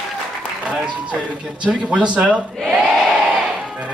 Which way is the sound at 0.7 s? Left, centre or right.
Right.